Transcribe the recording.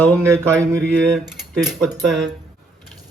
लवंग आहे, काळी मिरी आहे, तेजपत्ता आहे.